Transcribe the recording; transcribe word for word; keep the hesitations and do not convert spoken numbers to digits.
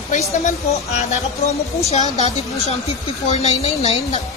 Price naman po, ah, naka-promo po siya. Dati po siyang fifty-four nine nine nine.